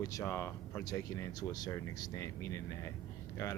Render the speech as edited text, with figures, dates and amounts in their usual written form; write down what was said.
Which y'all partaking in to a certain extent, meaning that y'all.